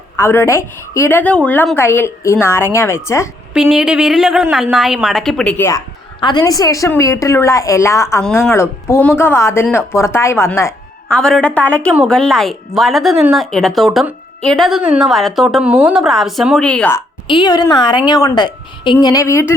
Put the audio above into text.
അവരുടെ ഇടത് ഉള്ളം കൈയിൽ ഈ നാരങ്ങ വെച്ച് പിന്നീട് വിരലുകൾ നന്നായി മടക്കി പിടിക്കുക. അതിനുശേഷം വീട്ടിലുള്ള എല്ലാ അംഗങ്ങളും പൂമുഖവാതിലിന് പുറത്തായി വന്ന് അവരുടെ തലയ്ക്ക് മുകളിലായി വലതു നിന്ന് ഇടത്തോട്ടും ഇടതു നിന്ന് വലത്തോട്ടും 3 പ്രാവശ്യം ഒഴിയുക. ഈ ഒരു നാരങ്ങ കൊണ്ട് ഇങ്ങനെ വീട്ടിൽ.